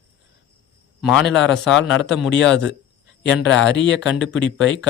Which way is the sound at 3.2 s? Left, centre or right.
Left.